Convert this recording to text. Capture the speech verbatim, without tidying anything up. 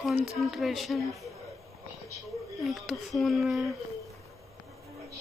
Concentration एक तो phone में।